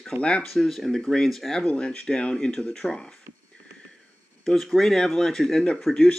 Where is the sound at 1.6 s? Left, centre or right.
Centre.